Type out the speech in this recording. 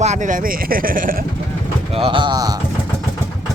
บ้านนี่แหละพี่ อ๋อ